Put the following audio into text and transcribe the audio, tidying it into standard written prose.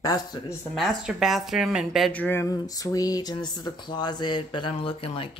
This is the master bathroom and bedroom suite, and this is the closet, but I'm looking like,